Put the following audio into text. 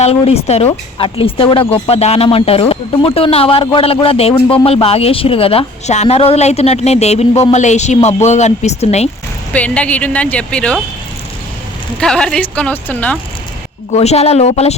కూడా ఇస్తారు. అట్లా ఇస్తే కూడా గొప్ప దానం అంటారు. చుట్టుముట్టు ఉన్న అవారు గోడలు కూడా దేవుని బొమ్మలు బాగా వేసిర్రు కదా. చాలా రోజులు అవుతున్నట్టునే దేవుని బొమ్మలు వేసి మబ్బుగా కనిపిస్తున్నాయి. పెండ గిడుందని చెప్పిర్రు, కవర్ తీసుకొని వస్తున్నా. గోశాల లోపల.